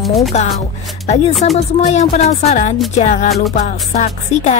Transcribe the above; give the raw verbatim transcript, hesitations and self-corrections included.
Memukau. Bagi sahabat semua yang penasaran, jangan lupa saksikan.